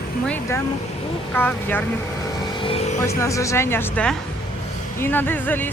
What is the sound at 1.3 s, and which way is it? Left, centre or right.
Speech, centre.